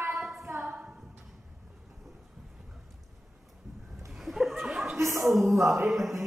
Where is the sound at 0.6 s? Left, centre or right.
Right.